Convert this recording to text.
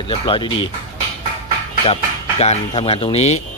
เรียบร้อยด้วยดี กับการทำงานตรงนี้